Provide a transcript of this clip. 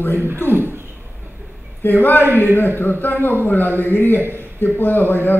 Juventud, que baile nuestro tango con la alegría que pueda bailar.